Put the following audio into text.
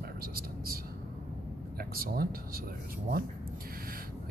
My resistance. Excellent. So there's one.